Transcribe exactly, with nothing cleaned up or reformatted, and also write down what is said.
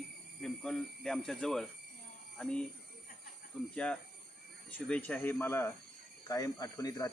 भीमकोल डॅमच्या जवळ आणि तुमच्या शुभेच्छा हे मला कायम आठवणीत राहतील.